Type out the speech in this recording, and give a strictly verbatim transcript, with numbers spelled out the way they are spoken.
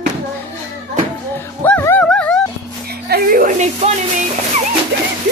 Woohoo, woohoo! Everyone make fun of me.